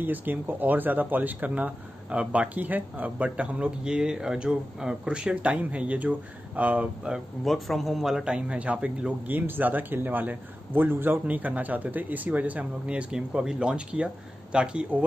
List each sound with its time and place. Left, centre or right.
0.0 s a man's voice: right
7.4 s speech: centre
9.3 s a man's voice: right